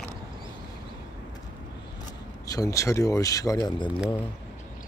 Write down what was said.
전철이 올 시간이 안 됐나?